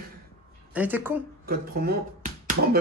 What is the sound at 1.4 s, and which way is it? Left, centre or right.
Speech, right.